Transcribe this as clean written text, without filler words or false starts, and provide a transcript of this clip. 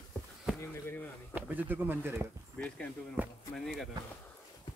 नहीं, मेरे को नहीं बनानी। अभी जब तेरे को मन करेगा। बेस कैंप पे बनाऊंगा, मैं नहीं कर रहा।